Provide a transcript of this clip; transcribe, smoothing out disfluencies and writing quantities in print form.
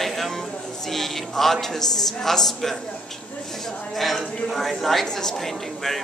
I am the artist's husband, and I like this painting very